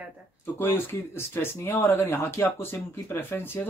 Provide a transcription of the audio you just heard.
तो कोई उसकी स्ट्रेस नहीं है। और अगर यहाँ की आपको सिम की प्रेफरेंस है।